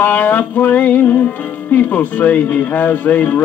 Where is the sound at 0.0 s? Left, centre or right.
Left.